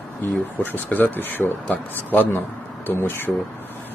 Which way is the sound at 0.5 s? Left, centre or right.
Left.